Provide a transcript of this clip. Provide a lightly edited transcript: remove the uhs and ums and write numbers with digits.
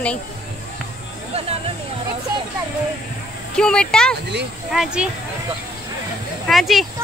नहीं। क्यों बेटा? हाँ जी, हाँ जी।